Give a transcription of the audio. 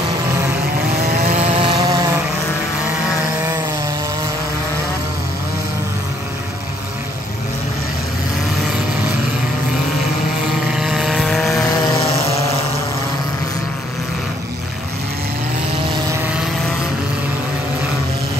(no speech)